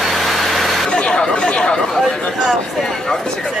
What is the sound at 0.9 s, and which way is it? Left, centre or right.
Speech, centre.